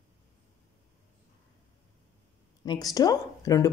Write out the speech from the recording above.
Next 2.